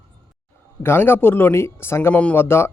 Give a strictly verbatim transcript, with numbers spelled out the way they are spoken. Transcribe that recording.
గాణగాపూర్లోని సంగమం వద్ద.